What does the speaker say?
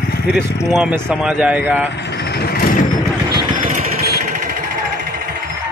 फिर इस कुआं में समा जाएगा।